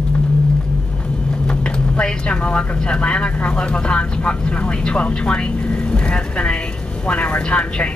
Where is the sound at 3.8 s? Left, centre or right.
Centre.